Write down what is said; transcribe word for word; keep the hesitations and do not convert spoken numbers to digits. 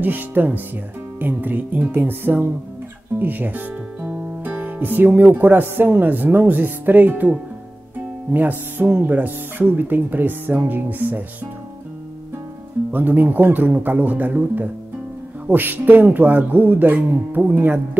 Distância entre intenção e gesto. E se o meu coração nas mãos estreito me assombra súbita impressão de incesto. Quando me encontro no calor da luta, ostento a aguda empunhadura.